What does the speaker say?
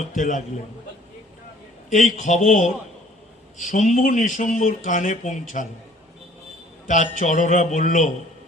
করতে লাগলেন। এই খবর শম্ভু নিশুম্ভুর কানে পৌঁছালো। তার চররা বলল,